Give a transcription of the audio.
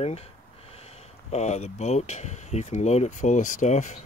The boat, you can load it full of stuff.